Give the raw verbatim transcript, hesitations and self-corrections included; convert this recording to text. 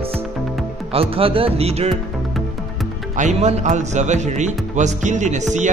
Al-Qaeda leader Ayman al-Zawahiri was killed in a C I.